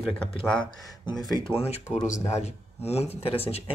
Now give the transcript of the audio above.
Capilar, um efeito antiporosidade muito interessante.